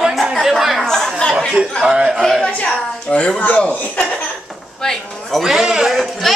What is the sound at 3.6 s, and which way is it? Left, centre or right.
Speech, left.